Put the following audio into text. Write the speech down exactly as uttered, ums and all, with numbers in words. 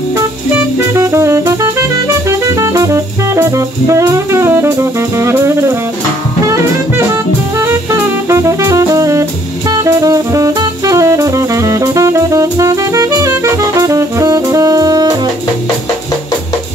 (no speech)